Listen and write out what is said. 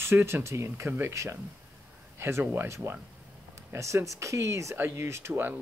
Certainty and conviction has always won. Now, since keys are used to unlock